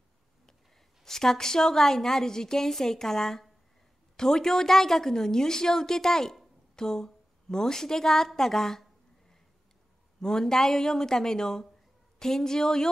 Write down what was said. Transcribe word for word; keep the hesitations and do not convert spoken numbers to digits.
視覚障害のある受験生から東京大学の入試を受けたいと申し出があったが、問題を読むための点字を用